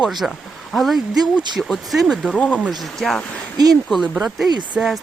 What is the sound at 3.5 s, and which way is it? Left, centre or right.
Speech, right.